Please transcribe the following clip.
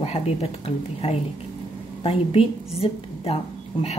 وحبيبه قلبي هاي لك طيبين زبدة.